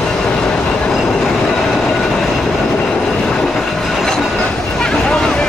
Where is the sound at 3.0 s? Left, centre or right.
Centre.